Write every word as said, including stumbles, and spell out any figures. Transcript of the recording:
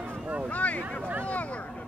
Ryan, you're forward.